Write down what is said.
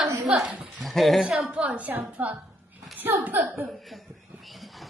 Şampan, şampan. Şampan.